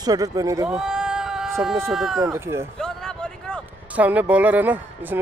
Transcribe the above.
Sweater पहनी, देखो सबने स्वेटर पहन रखी है। सामने बॉलर है ना, इसने।